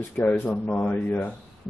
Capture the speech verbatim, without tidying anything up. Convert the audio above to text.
Just goes on my uh,